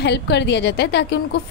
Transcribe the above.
Help कर दिया जाता है ताकि उनको।